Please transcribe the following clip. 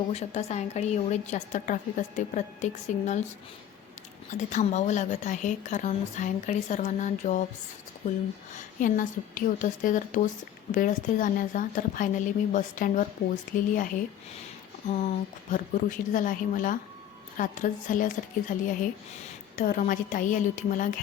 बघू शकता, सायंकाळी एवढे जास्त ट्रॅफिक असते, प्रत्येक सिग्नल्समध्ये थांबावं लागत आहे, कारण सायंकाळी सर्वांना जॉब्स, स्कूल यांना सुट्टी होत असते, तर तोच वेळ असते जाण्याचा. तर फायनली मी बस स्टँडवर पोहोचलेली आहे. भरपूर उशीर झाला आहे मला, रात्रच झाल्यासारखी झाली आहे. तर माझी ताई आली होती मला घ्यायला.